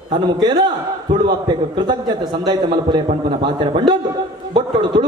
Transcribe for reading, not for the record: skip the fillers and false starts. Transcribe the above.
ತನ್ನ ಮುಖೇನ ತುಳುವಪ್ಪೆಗೆ ಕೃತಜ್ಞತೆ ಸಂದಾಯಿತ ಮಲ್ಪುಲೆ ಪಂಪನ ಪಾತ್ರ ಪಂಡೊಂದು ಬೊಟ್ಟೊಡು ತುಳು.